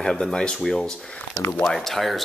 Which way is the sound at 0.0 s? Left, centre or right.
Centre.